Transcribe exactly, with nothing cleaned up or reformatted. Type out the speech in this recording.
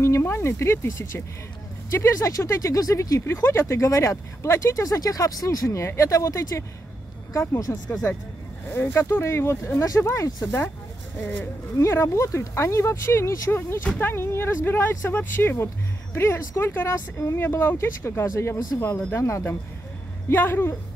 Минимальный три тысячи. Теперь, значит, вот эти газовики приходят и говорят: платите за техобслуживание. Это вот эти, как можно сказать, которые вот наживаются, да, не работают, они вообще ничего, ни черта не, не разбираются вообще. Вот при, сколько раз у меня была утечка газа, я вызывала, да, на дом. Я говорю,